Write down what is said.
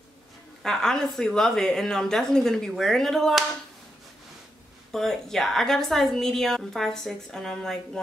I honestly love it, and I'm definitely going to be wearing it a lot. But yeah, I got a size medium. I'm 5'6" and I'm like